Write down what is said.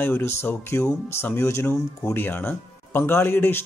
ഒരു സൗഖ്യവും സംയോജനവും കൂടിയാണ്. പങ്കാളിയുടെ